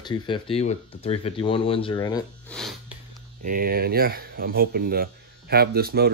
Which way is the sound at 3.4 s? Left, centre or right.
Right.